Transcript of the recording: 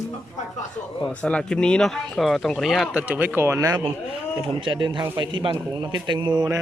ก็สำหรับคลิปนี้เนาะก็ต้องขออนุญาตตัดจบไว้ก่อนนะครับผมเดี๋ยวผมจะเดินทางไปที่บ้านของน้ำเพชรแตงโมนะ